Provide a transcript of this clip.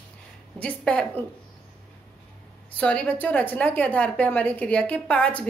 Sorry बच्चों, रचना के आधार पर हमारी क्रिया के 5।